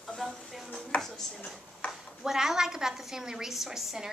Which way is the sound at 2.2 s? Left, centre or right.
Centre.